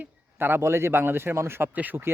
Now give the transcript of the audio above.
তারা বলে যে বাংলাদেশের মানুষ সবচেয়ে সুখী।